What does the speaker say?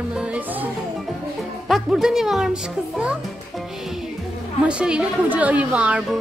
Bak burada ne varmış kızım? Maşa ile koca ayı var burada.